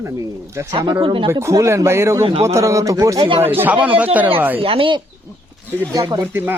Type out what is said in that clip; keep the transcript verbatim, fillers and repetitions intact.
আমি যাচ্ছি আমার ভাই খুলেন ভাই, এরকম প্রতারণা তো করছি ভাই, সাবানও থাকতে রে ভাই। আমি এই যে ব্যাগ ভর্তি।